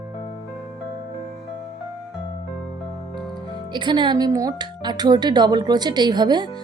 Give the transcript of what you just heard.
এখানে আমি মোট 18টি ডবল ক্রোচেট এইভাবে